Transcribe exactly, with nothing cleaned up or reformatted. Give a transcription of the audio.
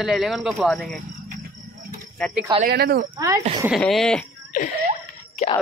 ले लेंगे, उनको खुआ देंगे। नैतिक खा लेगा ना तू? क्या?